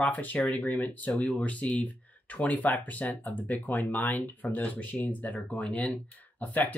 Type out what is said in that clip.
Profit sharing agreement, so we will receive 25% of the Bitcoin mined from those machines that are going in. Effective.